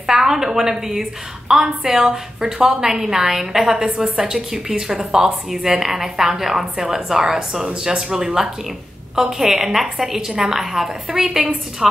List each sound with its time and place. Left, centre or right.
0.0 s a woman's voice: centre
3.8 s a woman's voice: right